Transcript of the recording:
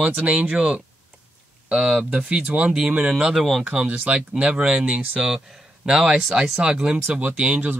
Once an angel defeats one demon, another one comes. It's like never ending. So now I saw a glimpse of what the angels